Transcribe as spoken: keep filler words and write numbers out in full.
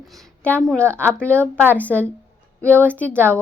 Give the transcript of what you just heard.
त्यामुळं आपलं पार्सल व्यवस्थित जावं.